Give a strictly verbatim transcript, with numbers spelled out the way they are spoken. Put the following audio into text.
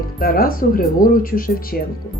Тарасу Григоровичу Шевченку.